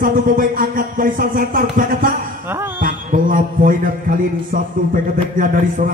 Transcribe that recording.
Satu pemain angkat barisan center back attack. Tak melampaui dan kali ini satu back attack-nya dari seorang.